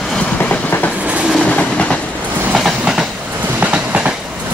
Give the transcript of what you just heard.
(no speech)